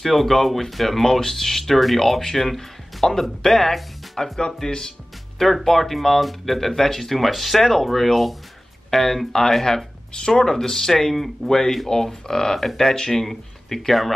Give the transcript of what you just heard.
Still go with the most sturdy option. On the back, I've got this third-party mount that attaches to my saddle rail, and I have sort of the same way of attaching the camera.